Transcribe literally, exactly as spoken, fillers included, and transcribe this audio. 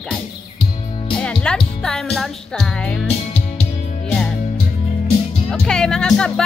Guys. Ayan, lunchtime, lunchtime. Ayan. Okay, mga.